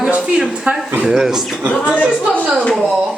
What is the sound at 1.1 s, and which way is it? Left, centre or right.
Speech, centre.